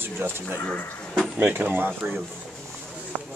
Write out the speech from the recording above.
Suggesting that you're making a mockery of.